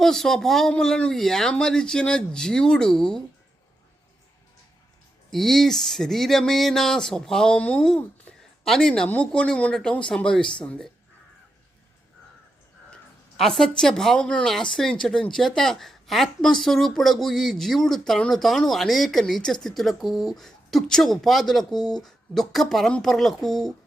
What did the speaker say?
స్వభావములను ఏమరిచిన జీవుడు ఈ శరీరమే నా స్వభావము అని నమ్ముకొని ఉండటం సంభవిస్తుంది. అసత్య భావములను ఆశ్రయించటం చేత ఆత్మస్వరూపుడగు ఈ జీవుడు తనను తాను అనేక నీచ స్థితులకు, తుచ్చ ఉపాధులకు, దుఃఖ పరంపరలకు.